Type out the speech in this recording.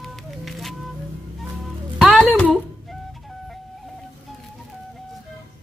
Alimu.